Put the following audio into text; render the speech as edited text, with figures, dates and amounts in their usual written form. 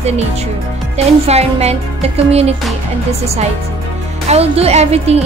The nature, the environment, the community, and the society. I will do everything.